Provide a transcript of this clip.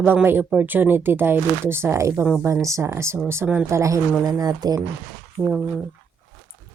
Habang may opportunity tayo dito sa ibang bansa, so samantalahin muna natin yung.